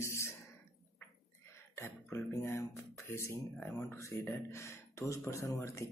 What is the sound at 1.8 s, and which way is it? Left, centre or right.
Beatboxing, left.